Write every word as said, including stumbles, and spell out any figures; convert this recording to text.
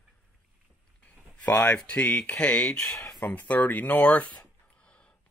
five T cage from thirty North.